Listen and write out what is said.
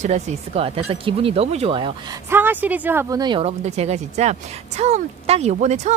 할 수 있을 것 같아서 기분이 너무 좋아요. 상아 시리즈 화분은 여러분들 제가 진짜 처음 딱 요번에 처음.